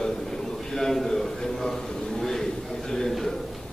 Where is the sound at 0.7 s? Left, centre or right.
Centre.